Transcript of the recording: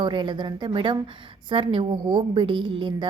ಅವ್ರು ಹೇಳಿದ್ರಂತೆ, madam sir ನೀವು ಹೋಗಬಿಡಿ ಇಲ್ಲಿಂದ.